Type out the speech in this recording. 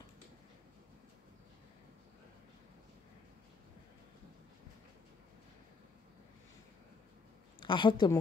هحط.